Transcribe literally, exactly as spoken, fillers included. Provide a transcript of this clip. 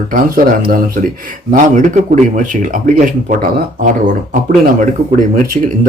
டிரான்ஸ்ஃபராக இருந்தாலும் சரி, நாம் எடுக்கக்கூடிய முயற்சிகள், அப்ளிகேஷன் போட்டால் தான் ஆர்டர் வரும். அப்படி நாம் எடுக்கக்கூடிய முயற்சிகள் இந்த.